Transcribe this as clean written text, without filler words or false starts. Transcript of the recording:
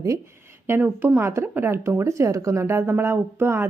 ഞാൻ ഉപ്പ് മാത്രം ഒരല്പം കൂടി ചേർക്കുന്നുണ്ട്. അത് നമ്മൾ ആ ഉപ്പ്.